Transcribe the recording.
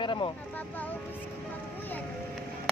Pera mo? Mapapaubos ko pa po yan.